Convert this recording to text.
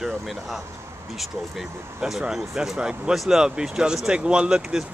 Gerald, man, the Bistro, baby. That's right. That's right. Much love, Bistro. Let's take one look at this.